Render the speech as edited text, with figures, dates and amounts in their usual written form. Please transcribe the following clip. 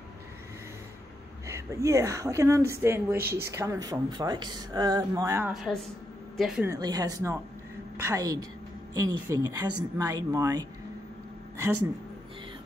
But yeah, I can understand where she's coming from, folks. My art definitely has not paid anything. It hasn't made my, hasn't.